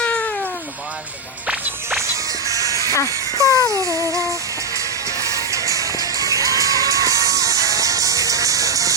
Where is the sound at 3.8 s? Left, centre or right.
Right.